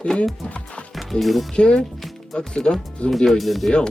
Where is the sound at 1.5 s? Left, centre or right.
Left.